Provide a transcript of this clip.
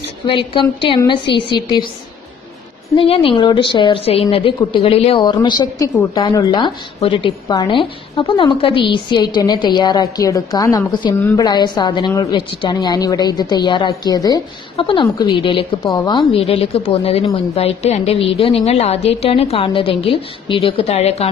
Welcome to MS Easy Tips. ഇന്ന് ഞാൻ നിങ്ങളോട് ഷെയർ ചെയ്യുന്നത് കുട്ടികളിലെ ഓർമ്മശക്തി കൂട്ടാനുള്ള ഒരു ടിപ്പാണ്. അപ്പോൾ നമുക്കത് ഈസി ആയിട്ട് തന്നെ തയ്യാറാക്കിയെടുക്കാം. നമുക്ക് സിമ്പിളായ സാധനങ്ങൾ വെച്ചിട്ടാണ് ഞാനിവിടെ ഇത് തയ്യാറാക്കിയത്. അപ്പോൾ നമുക്ക് വീഡിയോയിലേക്ക് പോവാം. വീഡിയോയിലേക്ക് പോകുന്നതിന് മുൻപായിട്ട് എന്റെ വീഡിയോ നിങ്ങൾ ആദ്യമായിട്ടാണ് കാണുന്നതെങ്കിൽ വീഡിയോക്ക് താഴെ